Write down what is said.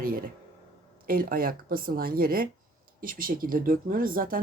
Yere. El ayak basılan yere hiçbir şekilde dökmüyoruz. Zaten.